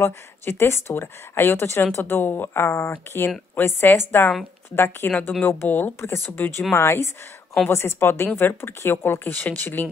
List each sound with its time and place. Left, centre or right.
0.0 s speech: left